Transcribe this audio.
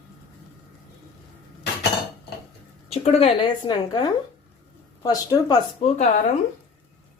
చిక్కుడుకాయలు వేసినాక ఫస్ట్ పసుపు, కారం.